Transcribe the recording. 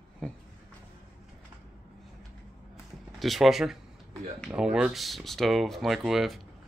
Dishwasher? Yeah. All works. Stove, microwave.